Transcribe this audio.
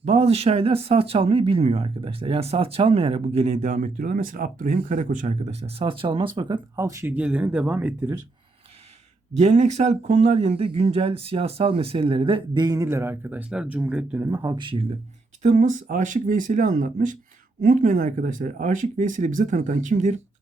Bazı şairler saz çalmayı bilmiyor arkadaşlar. Yani saz çalmayarak bu geleneği devam ettiriyorlar. Mesela Abdurrahim Karakoç arkadaşlar. Saz çalmaz fakat halk şiir geleneğini devam ettirir. Geleneksel konular yerinde güncel siyasal meselelere de değinirler arkadaşlar. Cumhuriyet dönemi halk şiirinde. Kitabımız Aşık Veysel'i anlatmış. Unutmayın arkadaşlar, Aşık Veysel'i bize tanıtan kimdir?